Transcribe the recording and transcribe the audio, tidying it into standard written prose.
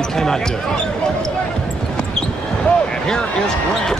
Cannot do. And here is Grant.